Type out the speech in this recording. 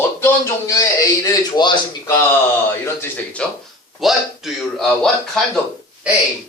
어떤 종류의 A를 좋아하십니까? 이런 뜻이 되겠죠. What kind of A?